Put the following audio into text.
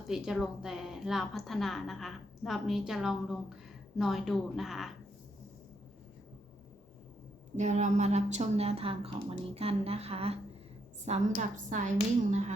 ติจะลงแต่ลาวพัฒนานะคะ รอบนี้จะลองลงนอยดูนะคะ เดี๋ยวเรามารับชมแนวทางของวันนี้กันนะคะ สำหรับสายวิ่งนะคะ